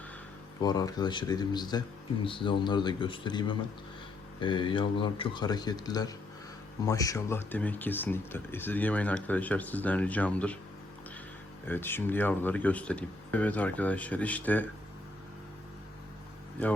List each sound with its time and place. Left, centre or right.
0.6 s speech: centre
11.6 s speech: centre